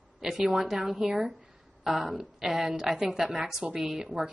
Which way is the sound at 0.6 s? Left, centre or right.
Centre.